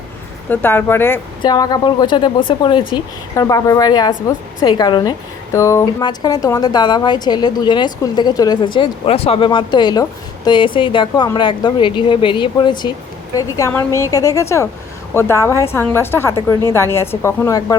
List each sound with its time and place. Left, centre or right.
0.5 s a woman's voice: centre